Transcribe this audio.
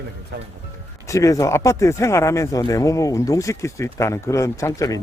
괜찮은 것 같아요. 집에서 아파트 생활하면서 내 몸을 운동시킬 수 있다는 그런 장점이.